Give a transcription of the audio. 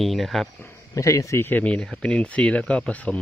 นะครับ ไม่ใช่อินทรีย์เคมีนะครับ เป็นอินทรีย์แล้วก็ผสม